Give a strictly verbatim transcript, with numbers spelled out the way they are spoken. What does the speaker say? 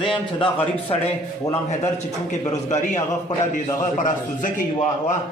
یم چې دا غریب سړی غلام حیدر چې چونکې بیروزګاري هغه خپله د دغه پر سوزکې یوه وه.